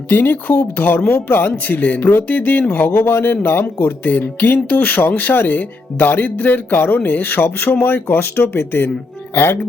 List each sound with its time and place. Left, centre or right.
0.1 s speech: left
4.0 s speech: left